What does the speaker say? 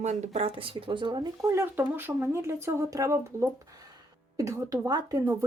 Момент брати світло-зелений колір, тому що мені для цього треба було б підготувати новий.